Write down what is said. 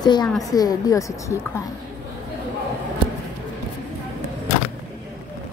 这样是67块。